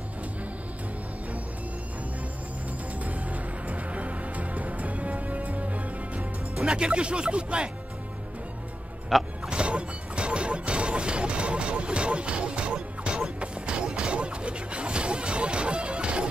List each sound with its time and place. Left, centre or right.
3.0 s music: right
6.1 s speech: centre
9.1 s speech: centre
9.5 s music: right